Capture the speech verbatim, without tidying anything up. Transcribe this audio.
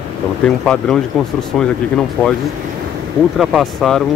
Então tem um padrão de construções aqui que não pode ultrapassar um.